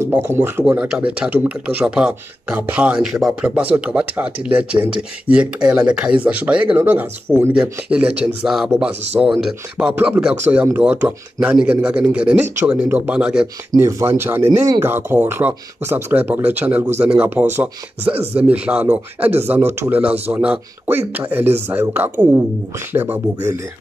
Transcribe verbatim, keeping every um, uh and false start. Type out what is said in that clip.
Bakho umohluko naxa bethatha umqeqeshi phaa ngaphandle, baphulaphula, basogqiba bathathe ilegend yeqela leKaizer Chiefs, bayeke loo nto engazifuni ke iilegend zabo bazizonde. Baphulaphula ke, akusoyam ndodwa, nani ke ningake ningene nitsho ke nento yokubana ke niva njani. Ningakhohlwa usubscribe kule channel ukuze ningaphoswa zezemidlalo endizanothulela zona kwixa elizayo. Kakuhle babukeli.